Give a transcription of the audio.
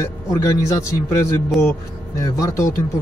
organizacji imprezy, bo warto o tym powiedzieć.